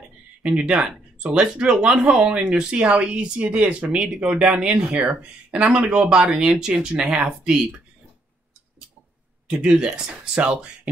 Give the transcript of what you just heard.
And you're done. So let's drill one hole and you'll see how easy it is for me to go down in here. And I'm going to go about an inch, inch and a half deep to do this. So, and